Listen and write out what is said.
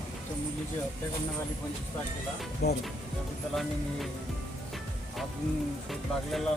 आमच्या मुलीची हत्या करण्यात आली 25 तारखेला. त्याबद्दल आम्ही अजून शोध लागलेला.